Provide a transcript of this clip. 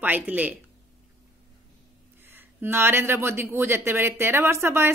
ପାଇଥିଲେ। ନରେନ୍ଦ୍ର ମୋଦିଙ୍କୁ ଯେତେବେଳେ 13 ବର୍ଷ ବୟସ।